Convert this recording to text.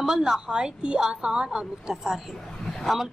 अमल नहायत ही आसान और मुख्तसर है। अमल।